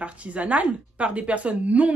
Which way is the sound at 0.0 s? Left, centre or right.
Right.